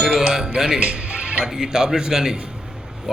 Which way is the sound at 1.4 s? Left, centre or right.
Centre.